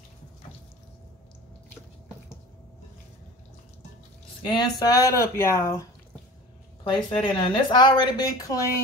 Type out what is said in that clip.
Skin side up, y'all. Place that in. And it's already been cleaned.